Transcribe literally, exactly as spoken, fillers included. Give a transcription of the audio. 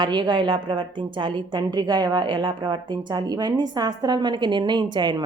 భార్యగా ఎలా ప్రవర్తించాలి, తండ్రిగా ఎలా ప్రవర్తించాలి, ఇవన్నీ శాస్త్రాలు మనకి నిర్ణయించాయన్నమాట.